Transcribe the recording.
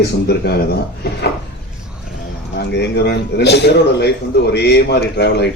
சுந்தருக்காக தான். நாங்கள் எங்கள் ரெண்டு பேரோட லைஃப் வந்து ஒரே மாதிரி ட்ராவல் ஆகிட்டு.